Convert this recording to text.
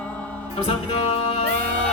감사합니다.